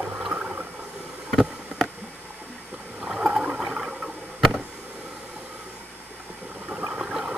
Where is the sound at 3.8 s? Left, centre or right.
Centre.